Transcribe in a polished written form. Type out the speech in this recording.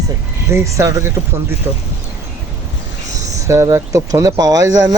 দেখি স্যারটাকে একটু ফোন দিত। স্যার তো ফোনে পাওয়াই যায় না।